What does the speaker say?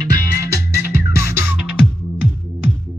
(no speech)